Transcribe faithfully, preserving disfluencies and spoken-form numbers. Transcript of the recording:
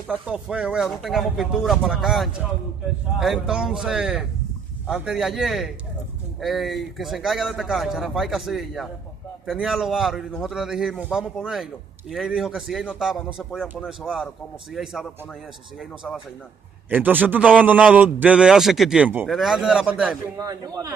Está todo feo, vea, no tengamos pintura para la cancha. Entonces, antes de ayer, eh, que se encarga de esta cancha, Rafael Casilla, tenía los aros y nosotros le dijimos, vamos a ponerlo. Y él dijo que si él no estaba, no se podían poner esos aros, como si él sabe poner eso, si él no sabe hacer nada. Entonces, ¿esto está abandonado desde hace qué tiempo? Desde antes de la pandemia.